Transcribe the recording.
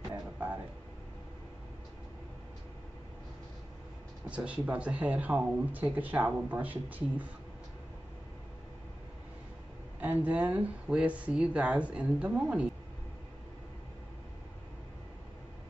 About it. So she about to head home, take a shower, brush her teeth, and then we'll see you guys in the morning.